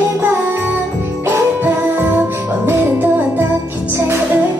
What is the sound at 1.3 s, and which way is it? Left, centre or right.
Music, right.